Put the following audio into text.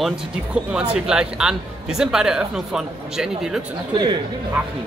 Und die gucken wir uns hier gleich an. Wir sind bei der Eröffnung von Jenny Deluxe und natürlich Achim.